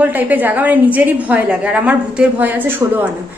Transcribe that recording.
টাইপের জায়গা, মানে নিজেরই ভয় লাগে। আর আমার ভূতের ভয় আছে 16 আনা।